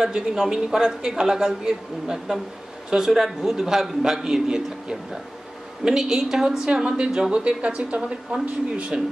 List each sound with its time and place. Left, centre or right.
0.0 s a woman's voice: centre; by 9.0 s right